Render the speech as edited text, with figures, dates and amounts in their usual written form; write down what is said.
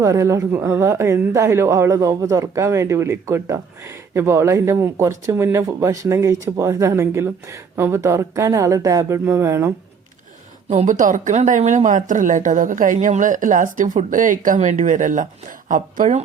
പറയൽ തുടങ്ങും. അപ്പോൾ എന്തായാലും അവളെ നോമ്പ് തുറക്കാൻ വേണ്ടി വിളിക്കും കേട്ടോ. ഇപ്പോൾ അവളതിന്റെ കുറച്ച് മുന്നേ ഭക്ഷണം കഴിച്ച് പോയതാണെങ്കിലും നോമ്പ് തുറക്കാൻ ആൾ ടേബിൾമ വേണം. നോമ്പ് തുറക്കുന്ന ടൈമിൽ മാത്രമല്ല കേട്ടോ, അതൊക്കെ കഴിഞ്ഞ് നമ്മൾ ലാസ്റ്റ് ഫുഡ് കഴിക്കാൻ വേണ്ടി വരല്ല, അപ്പോഴും.